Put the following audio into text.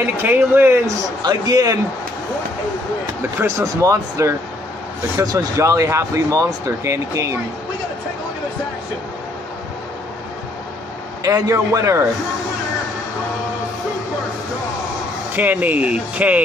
Kane wins again. The Christmas Monster. The Christmas Jolly Happy Monster, Candy Kane. We gotta take a look at this action. And your winner, Candy Kane.